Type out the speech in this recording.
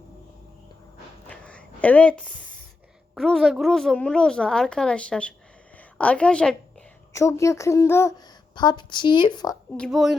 Evet. Groza, Groza, Mroza arkadaşlar. Arkadaşlar, çok yakında PUBG gibi oyun.